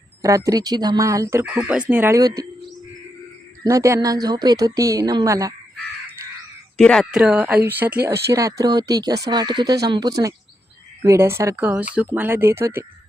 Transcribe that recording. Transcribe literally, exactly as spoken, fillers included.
रात्रीची धमाल तर खूपच निराळी होती. न त्यांना झोप येत होती न मला. ती रात्र आयुष्यातली अशी रात्र होती की असं वाटत होतं संपूच नाही. वेड्यासारखं सुख मला देत होते.